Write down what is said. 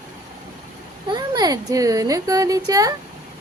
আমার ঝুনু কলিজা।